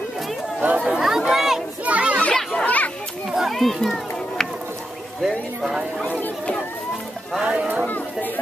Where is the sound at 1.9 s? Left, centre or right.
Right.